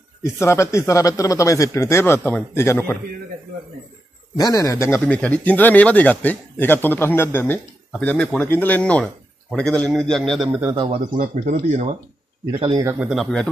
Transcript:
ඉස්සරහා පැත්ත ඉස්සරහා පැත්තටම තමයි සෙට් වෙන්නේ. තේරුණාද තමයි? ඒ කියන්නේ ඔක්කොට. නෑ නෑ නෑ, දැන් අපි මේ කැඩිච්ච ඉඳලා මේ වදේ ගත්තේ. ඒකත් හොඳ ප්‍රශ්නයක් දැන් මේ. අපි දැන් මේ කොනක ඉඳලා එන්න ඕන. කොනක ඉඳලා එන්න විදියක් නෑ. දැන් මෙතන තව වද තුනක් මෙතන තියෙනවා. ඊට කලින් එකක් මෙතන අපි වැටුණා.